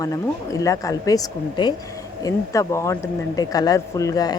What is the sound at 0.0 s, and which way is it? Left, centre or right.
Speech, centre.